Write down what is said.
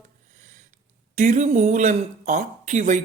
திருமூலன் ஆக்கி.